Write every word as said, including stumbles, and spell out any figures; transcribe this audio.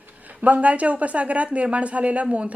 बंगालच्या उपसागरात निर्माण झालेलं मोंथा.